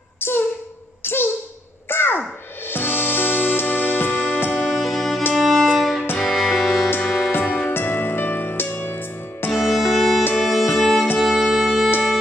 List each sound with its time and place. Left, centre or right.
0.2 s a sound: left
1.9 s music: left
4.7 s music: centre
5.3 s violin: centre
5.8 s music: centre
7.2 s music: left
9.5 s music: centre